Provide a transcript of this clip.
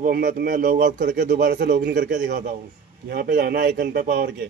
अब मैं तुम्हें लॉग आउट करके दोबारा से लॉगिन करके दिखाता हूँ। यहाँ पे जाना आइकन पे पावर के।